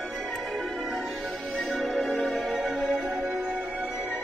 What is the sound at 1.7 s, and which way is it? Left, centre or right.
Music, centre.